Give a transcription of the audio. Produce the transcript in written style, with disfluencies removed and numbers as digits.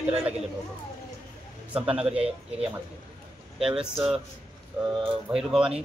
करायला गेलेलो होतो समतानगर या एरियामध्ये. त्यावेळेस भैरूभवानी.